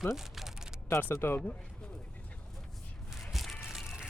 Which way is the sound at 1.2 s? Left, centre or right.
Left.